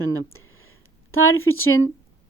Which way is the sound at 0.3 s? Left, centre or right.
Left.